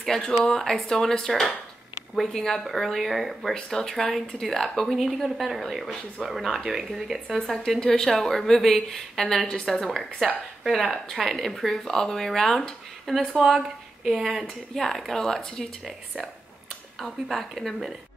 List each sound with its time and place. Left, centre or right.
0.0 s speech: centre
3.5 s speech: centre
4.9 s speech: centre
7.3 s speech: centre
11.2 s speech: centre
13.4 s speech: centre
14.1 s speech: centre
14.7 s speech: centre
17.3 s speech: centre